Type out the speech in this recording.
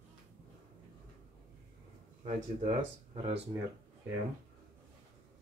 Adidas, размер М.